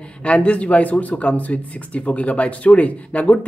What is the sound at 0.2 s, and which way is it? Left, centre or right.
Speech, left.